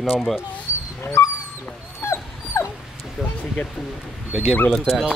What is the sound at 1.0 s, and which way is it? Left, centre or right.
Dog, left.